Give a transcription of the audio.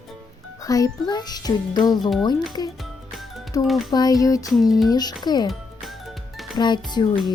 Хай плещуть долоньки, тупають ніжки, працюють.